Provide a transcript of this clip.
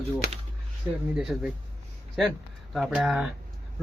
જુઓ, છે નહીં દશરથભાઈ, છે ને? તો આપણે આ.